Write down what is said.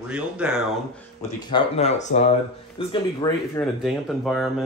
Reel down with the Cowtan outside. This is gonna be great if you're in a damp environment.